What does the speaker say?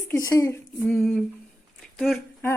Ki şey dur. Ha,